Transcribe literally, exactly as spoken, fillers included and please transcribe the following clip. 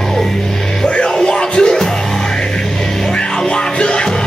You want to. You want to.